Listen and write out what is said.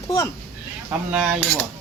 ท่วม ทำนาอยู่บ่